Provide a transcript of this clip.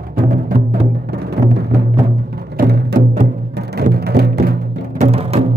(no speech)